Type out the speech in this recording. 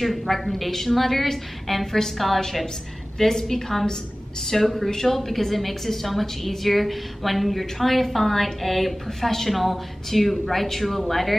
Recommendation letters and for scholarships, this becomes so crucial because it makes it so much easier when you're trying to find a professional to write you a letter.